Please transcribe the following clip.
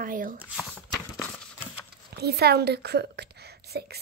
He found a crooked 6.